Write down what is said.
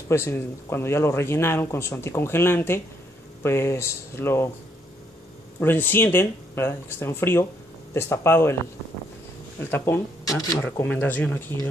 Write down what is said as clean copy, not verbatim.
Después, cuando ya lo rellenaron con su anticongelante, pues lo encienden, ¿verdad? Que esté en frío, destapado el tapón, ¿verdad? Una recomendación aquí.